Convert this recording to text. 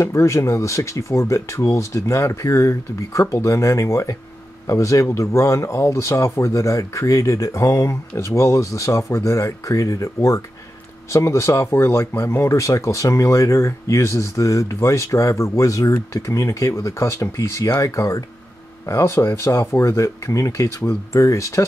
Version of the 64-bit tools did not appear to be crippled in any way. I was able to run all the software that I had created at home as well as the software that I had created at work. Some of the software, like my motorcycle simulator, uses the device driver wizard to communicate with a custom PCI card. I also have software that communicates with various test